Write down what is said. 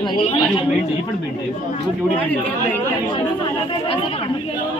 आणि बेल्ट, ही पण बेल्ट आहे. ही बघ केवढी बेल्ट आहे.